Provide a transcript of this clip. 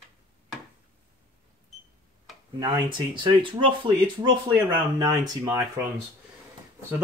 90. So it's roughly around 90 microns. So